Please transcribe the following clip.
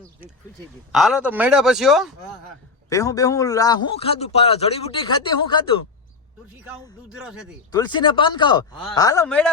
ખુશી. હાલો તો મળ્યા પછી હો. હા. બેહું બેહું લા હું ખાધું? જડીબુટી ખાધી, હું ખાધું? તુલસી ખાઉં, દૂધ રસ હતી. તુલસી ને પાન ખાઓ. હાલો મળ્યા.